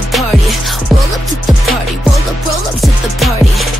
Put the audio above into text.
Party. Roll up to the party, roll up, roll up to the party.